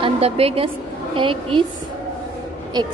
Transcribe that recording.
And the biggest egg is